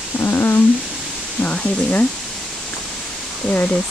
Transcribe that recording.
Oh, here we go. There it is.